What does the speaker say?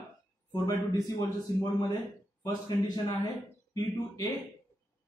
4x2 DC वॉलच्या symbol मध्ये first condition आहे T to A.